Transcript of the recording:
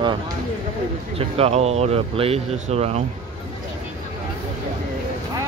Check out all the places around.